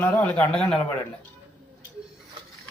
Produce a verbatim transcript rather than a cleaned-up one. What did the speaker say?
వాళ్ళకి అండగా నిలబడండి.